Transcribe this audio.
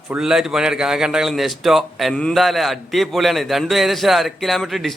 ഫുള്ളായിട്ട് പണിയെടുക്കാം. ആ കണ്ടങ്ങൾ നെസ്റ്റോ എന്തായാലും അടിപൊളിയാണ്. രണ്ടും ഏകദേശം 1/2 കിലോമീറ്റർ.